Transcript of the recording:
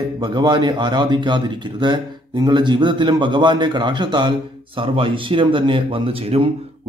ഭഗവാനെ ആരാധിക്കാതിരിക്കരുത്. നിങ്ങളുടെ ജീവിതത്തിലും ഭഗവാന്റെ കടാക്ഷത്താൽ സർവ ഐശ്വര്യം തന്നെ വന്നു ചേരും.